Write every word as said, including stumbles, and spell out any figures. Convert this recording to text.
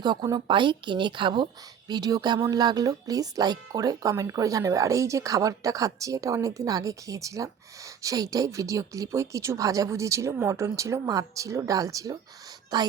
কখনো পাই কিনে খাবো। ভিডিও কেমন লাগলো প্লিজ লাইক করে কমেন্ট করে জানাবে। আর এই যে খাবারটা খাচ্ছি, এটা অনেকদিন আগে খেয়েছিলাম, সেইটাই ভিডিও ক্লিপ। ওই কিছু ভাজাভুজি ছিল, মটন ছিল, মাছ ছিল, ডাল ছিল, তাই।